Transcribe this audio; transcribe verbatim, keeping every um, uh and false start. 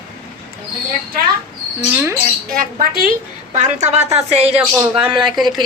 এখানে একটা হুম এক বাটি পান্তা ভাত আছে, এইরকম গামলা করে।